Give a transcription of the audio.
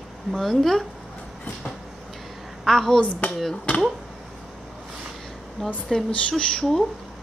Manga, arroz branco, nós temos chuchu.